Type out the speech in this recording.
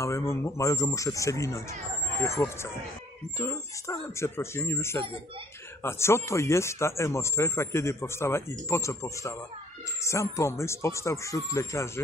Małego muszę przewinąć, chłopca. No to wstałem, przeprosiłem i wyszedłem. A co to jest ta emostrefa, kiedy powstała i po co powstała? Sam pomysł powstał wśród lekarzy.